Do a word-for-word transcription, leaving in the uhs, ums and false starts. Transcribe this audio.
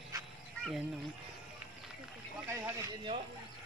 Yan o.